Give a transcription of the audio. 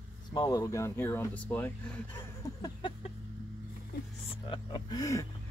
Small little gun here on display. So.